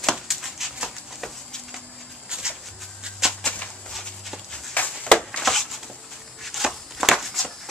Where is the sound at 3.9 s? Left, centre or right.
Centre.